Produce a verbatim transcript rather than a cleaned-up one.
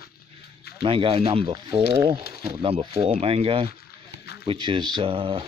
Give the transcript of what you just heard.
Mango number four, or number four mango, which is uh,